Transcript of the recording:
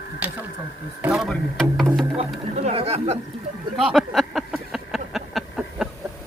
कशाला चालतोयस? चला बरं मी. का?